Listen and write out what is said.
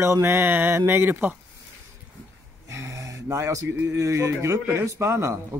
Og med gruppa? Nei, altså, gruppen er jo spennende. Og